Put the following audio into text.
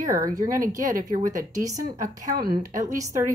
You're going to get, if you're with a decent accountant, at least 30.